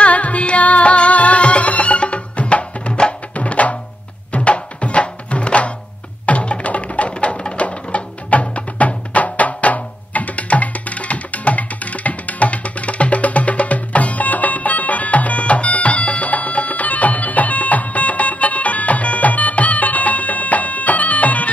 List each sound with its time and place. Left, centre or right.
0.0 s music: left